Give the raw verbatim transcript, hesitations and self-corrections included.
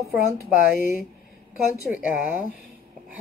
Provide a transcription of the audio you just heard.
Front by Country. Ah.